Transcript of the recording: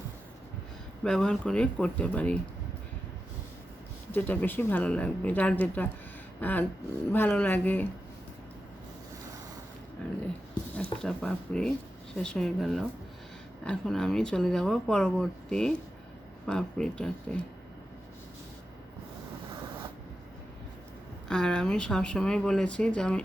ব্যবহার করে করতে পারি, যেটা বেশি ভালো লাগবে, যার যেটা ভালো লাগে। একটা পাপড়ি শেষ হয়ে গেল। এখন আমি চলে যাব পরবর্তী পাপড়িটাতে। আর আমি সবসময় বলেছি যে আমি